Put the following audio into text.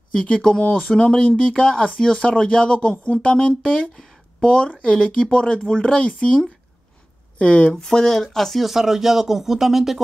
Y que, como su nombre indica, ha sido desarrollado conjuntamente por el equipo Red Bull Racing. Ha sido desarrollado conjuntamente.